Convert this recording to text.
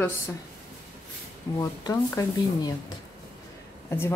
Вот он, кабинет.